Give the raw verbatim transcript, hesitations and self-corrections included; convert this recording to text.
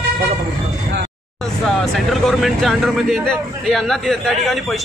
Central गव्हर्नमेंटच्या अंडरमध्ये येते, यांना ते त्या ठिकाणी पैसे.